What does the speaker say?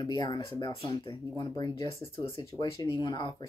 To be honest about something. You want to bring justice to a situation. You want to offer